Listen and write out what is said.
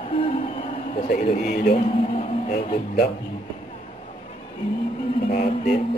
Sa Iloilo. Ayan, good luck. Saka din.